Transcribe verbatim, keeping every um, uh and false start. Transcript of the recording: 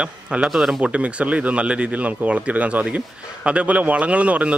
അല്ലാത്ത തരം പൊട്ടി മിക്സറിൽ ഇത് നല്ല രീതിയിൽ നമുക്ക് വളർത്തിയെടുക്കാൻ സാധിക്കും. അതേപോലെ വളങ്ങളെന്ന് പറയുന്നത്.